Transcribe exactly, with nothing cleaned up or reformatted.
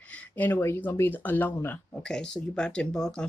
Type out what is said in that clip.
Anyway, you're gonna be a loner, okay? So you're about to embark on